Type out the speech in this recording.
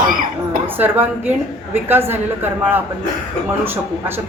सर्वांगीण विकास झालेलं करमाळा आपण म्हणू शकू अशा.